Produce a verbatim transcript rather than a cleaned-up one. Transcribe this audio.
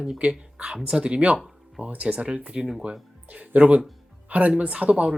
하나님께 감사드리며 어, 제사를 드리는 거예요. 여러분, 하나님은 사도 바울을